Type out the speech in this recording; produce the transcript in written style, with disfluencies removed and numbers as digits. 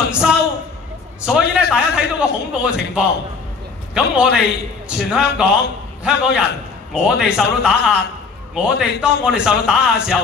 盡收。所以咧，大家睇到個恐怖嘅情況。咁我哋全香港香港人，我哋受到打壓，當我哋受到打壓嘅時候。